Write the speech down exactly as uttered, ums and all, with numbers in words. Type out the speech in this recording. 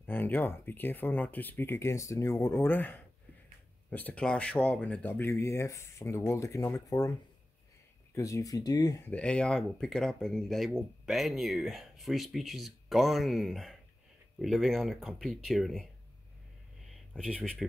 And yeah, be careful not to speak against the New World Order. Mister Klaus Schwab and the W E F from the World Economic Forum. Because if you do, the A I will pick it up and they will ban you. Free speech is gone. We're living under complete tyranny. I just wish people